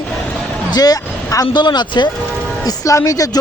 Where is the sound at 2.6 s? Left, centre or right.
Left.